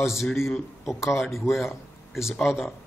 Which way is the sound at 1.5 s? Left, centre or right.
Left.